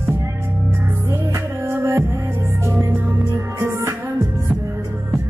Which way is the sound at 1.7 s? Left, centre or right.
Right.